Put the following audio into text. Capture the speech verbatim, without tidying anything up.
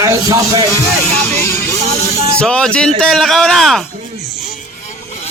So, Gentle nakauna.